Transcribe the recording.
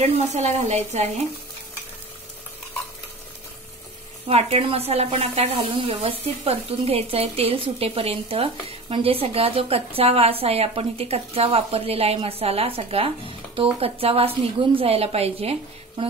वाटण मसाला घालायचा आहे. वाटण मसाला पण आता घालून व्यवस्थित परतून घ्यायचा आहे तेल सुटेपर्यंत. म्हणजे सगळा जो कच्चा वास आहे, आपण इथे कच्चा वापरलेला आहे मसाला सगळा, तो कच्चा वास निघून जायला पाहिजे. म्हणून.